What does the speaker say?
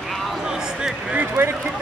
Way to kick.